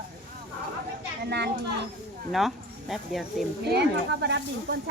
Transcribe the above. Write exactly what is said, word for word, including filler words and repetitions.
นานๆที เนาะแป๊บเดียวเต็ม แม้เขาประดับดินก้น